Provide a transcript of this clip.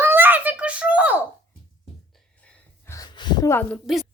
Лесик ушов! Ладно, без.